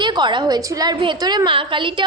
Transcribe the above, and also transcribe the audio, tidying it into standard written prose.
করা হয়েছিল। আর ভেতরে মা কালীটা।